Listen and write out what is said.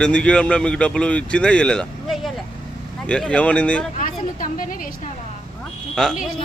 ఎందుకు ఇవ్వడంలో మీకు డబ్బులు ఇచ్చిందా, ఇవ్వలేదా? ఇంకా ఇయ్యలే. ఏమనింది? అసలు నువ్వు తంబేనే వేసినావా? ఆ?